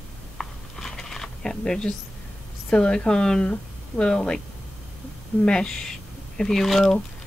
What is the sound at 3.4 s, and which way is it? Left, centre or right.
Speech, left.